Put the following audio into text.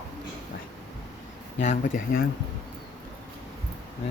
ไป ย่างไปเถอะ ย่าง